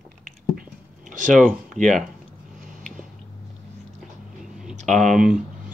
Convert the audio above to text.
So, yeah.